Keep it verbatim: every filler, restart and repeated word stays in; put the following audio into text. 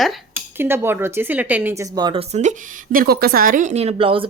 కింద బార్డర్ వచ్చేసి ఇలా ten inches border వస్తుంది. దీనికి ఒక్కసారి నేను బ్లౌజ్.